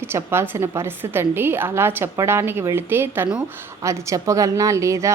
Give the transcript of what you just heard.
చెప్పాల్సిన పరిస్థితి అండి. అలా చెప్పడానికి వెళితే తను అది చెప్పగలనా లేదా?